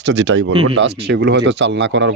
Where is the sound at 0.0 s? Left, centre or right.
Right.